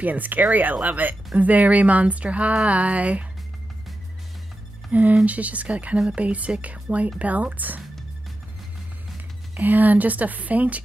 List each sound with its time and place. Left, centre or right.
0.0 s speech: right
5.2 s speech: right
9.6 s speech: right